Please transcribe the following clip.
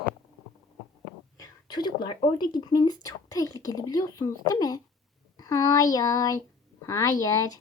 Çocuklar, orada gitmeniz çok tehlikeli biliyorsunuz değil mi? Hayır. Hayır.